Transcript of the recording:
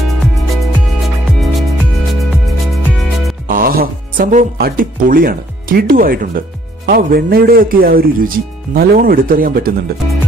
ആഹാ, സംഭവം അടിപൊളിയാണ്, കിടുവായിട്ടുണ്ട്. ആ വെണ്ണയുടെയൊക്കെ ആ ഒരു രുചി നല്ലോണം എടുത്തറിയാൻ പറ്റുന്നുണ്ട്.